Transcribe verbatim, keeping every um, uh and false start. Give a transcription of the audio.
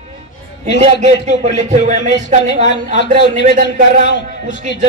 India gate के ऊपर लिखे हुए हैं। मैं इसका आग्रह और निवेदन कर रहा हूं, उसकी।